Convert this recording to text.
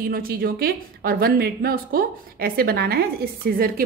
तीनों चीज़ों के, और 1 मिनट में उसको ऐसे बनाना है इस सीजर के।